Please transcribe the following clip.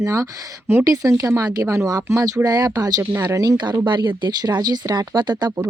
મોટી સંખ્યામાં આગેવાનો આપમાં જોડાયા. ભાજપના રનિંગ કારોબારી અધ્યક્ષ રાજેશ રાઠવા તથા પૂર્વ